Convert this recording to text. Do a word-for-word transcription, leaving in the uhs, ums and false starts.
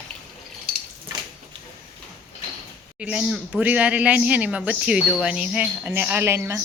Line ભૂરીવાળી line હે ને, એમાં બથીઓ દોવાની હે અને આ લાઈનમાં.